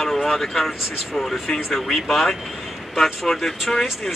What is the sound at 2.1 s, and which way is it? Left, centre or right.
Speech, centre.